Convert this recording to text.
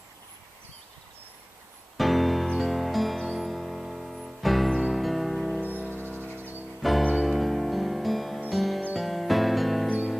(no speech)